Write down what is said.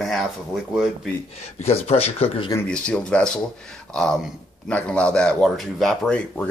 A half of liquid because the pressure cooker is going to be a sealed vessel. Not going to allow that water to evaporate. We're